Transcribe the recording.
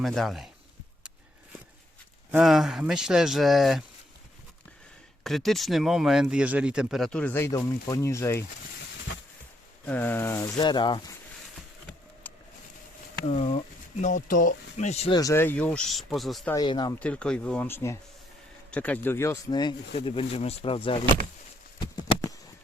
Dalej. Myślę, że krytyczny moment, jeżeli temperatury zejdą mi poniżej zera, no to myślę, że już pozostaje nam tylko i wyłącznie czekać do wiosny i wtedy będziemy sprawdzali.